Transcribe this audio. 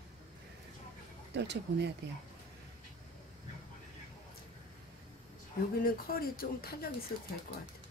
떨쳐 보내야 돼요. 여기는 컬이 좀 탄력 있어도 될 것 같아요.